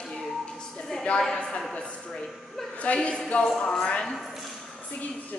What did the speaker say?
You, if your dog knows how to go straight. So I use Go On. Siggy's just.